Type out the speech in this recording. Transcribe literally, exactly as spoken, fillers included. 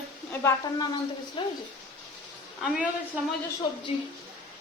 ওই বাটার নান আনতে গেছিলো, ওই যে আমিও গেছিলাম, ওই যে সবজি।